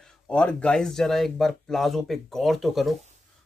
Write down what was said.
और गाइस जरा एक बार प्लाजो पे गौर तो करो।